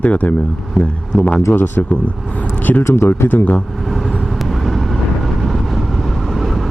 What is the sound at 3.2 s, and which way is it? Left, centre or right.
Speech, left.